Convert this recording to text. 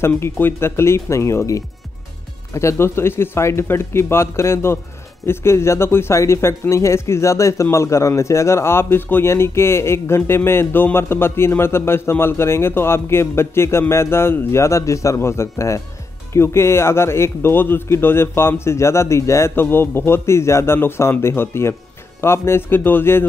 की कोई तकलीफ़ नहीं होगी। अच्छा दोस्तों, इसकी साइड इफ़ेक्ट की बात करें तो इसके ज़्यादा कोई साइड इफ़ेक्ट नहीं है। इसकी ज़्यादा इस्तेमाल कराने से अगर आप इसको यानी कि 1 घंटे में 2 मरतबा 3 मरतबा इस्तेमाल करेंगे तो आपके बच्चे का मैदा ज़्यादा डिस्टर्ब हो सकता है, क्योंकि अगर एक डोज़ उसकी डोजेज फार्म से ज़्यादा दी जाए तो वो बहुत ही ज़्यादा नुकसानदेह होती है। तो आपने इसके डोजेज।